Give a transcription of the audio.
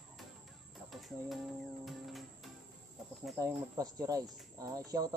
Tapos na tayong mag-pasteurize. Shout